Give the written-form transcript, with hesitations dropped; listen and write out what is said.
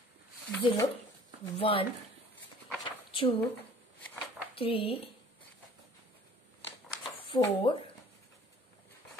0 1 2 3 4.